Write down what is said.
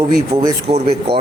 রবি প্রবেশ করবে।